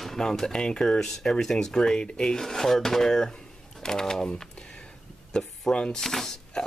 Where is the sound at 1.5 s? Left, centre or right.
Centre.